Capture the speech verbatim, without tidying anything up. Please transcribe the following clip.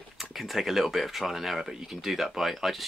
It can take a little bit of trial and error, but you can do that by, I just